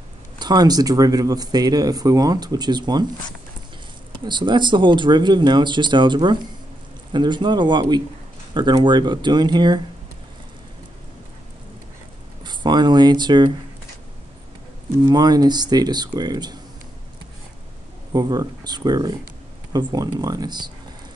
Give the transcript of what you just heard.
Times the derivative of theta if we want, which is 1. So that's the whole derivative. Now it's just algebra. And there's not a lot we are going to worry about doing here. Final answer, minus theta squared over square root of 1 minus.